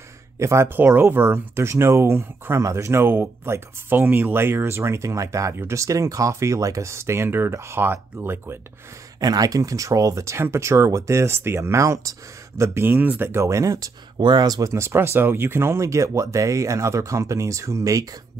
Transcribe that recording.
If I pour over, there's no crema, there's no like foamy layers or anything like that. You're just getting coffee like a standard hot liquid. And I can control the temperature with this, the amount, the beans that go in it. Whereas with Nespresso, you can only get what they and other companies who make